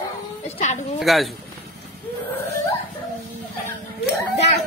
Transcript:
Start. Gaju.